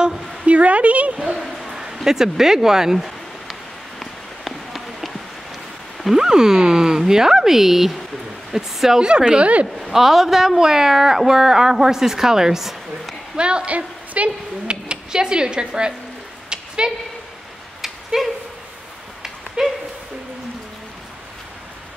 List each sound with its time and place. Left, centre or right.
0.5 s speech: right
1.3 s a sound: centre
2.0 s speech: centre
4.5 s run: centre
6.1 s a man's voice: centre
9.8 s a man's voice: centre
13.4 s a woman's voice: right
16.4 s a sound: centre
17.8 s a sound: centre